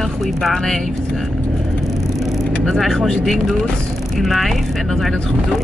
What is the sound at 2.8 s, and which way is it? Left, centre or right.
Speech, centre.